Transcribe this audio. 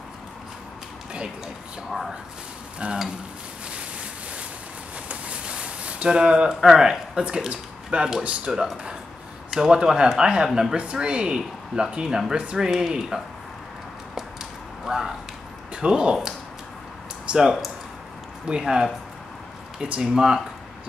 Peg leg, yar. Ta-da! Alright, let's get this bad boy stood up. So what do I have? I have number 3. Lucky number 3. Oh. Right. Cool. So we have, it's a Mark.